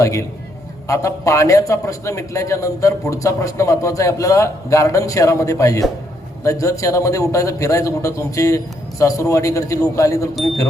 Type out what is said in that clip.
लागेल. आता पाण्याचा प्रश्न मिटल्याच्या नंतर पुढचा प्रश्न महत्वाचा आहे, आपल्याला गार्डन शहरामध्ये पाहिजे. नाही जत शहरामध्ये उठायचं, फिरायचं कुठं? तुमचे सासूरवाडीकडची लोक आली तर तुम्ही फिरव.